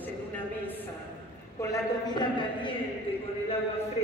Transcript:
En una mesa, con la comida caliente, con el agua fresca.